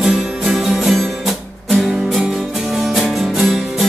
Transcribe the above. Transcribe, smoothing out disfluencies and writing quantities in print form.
(no speech)